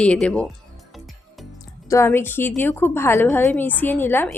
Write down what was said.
দিয়ে দেব। তো আমি ঘি দিয়েও খুব ভালোভাবে মিশিয়ে নিলাম।